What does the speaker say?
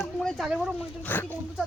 মনে চাকের বড় মনে কি গন্ধ।